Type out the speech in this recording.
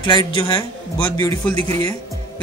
Light जो है बहुत ब्यूटीफुल दिख रही है।